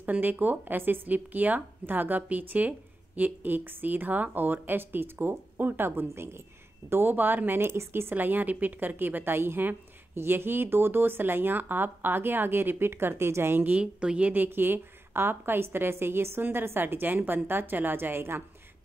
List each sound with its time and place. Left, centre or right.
0.0 s a woman's voice: right
13.7 s a woman's voice: centre; by 18.4 s right